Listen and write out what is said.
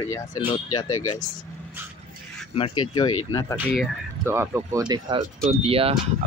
यहाँ से लौट जाते हैं गाइस। मार्केट जो इतना तक ही है, तो आप लोग को दिखा तो दिया।